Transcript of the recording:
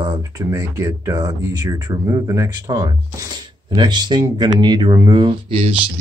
to make it easier to remove the next time. The next thing you're going to need to remove is